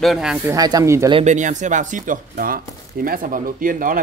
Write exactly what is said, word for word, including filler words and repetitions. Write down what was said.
Đơn hàng từ hai trăm nghìn trở lên bên em sẽ bao ship rồi. Đó. Thì mã sản phẩm đầu tiên đó là.